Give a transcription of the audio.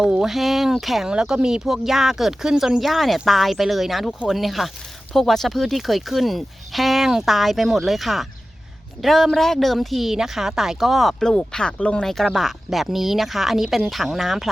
แห้งแข็งแล้วก็มีพวกหญ้าเกิดขึ้นจนหญ้าเนี่ยตายไปเลยนะทุกคนเนี่ยค่ะ พวกวัชพืชที่เคยขึ้น แห้งตายไปหมดเลยค่ะ เริ่มแรกเดิมทีนะคะต่ายก็ปลูกผักลงในกระบะแบบนี้นะคะ อันนี้เป็นถังน้ำพลา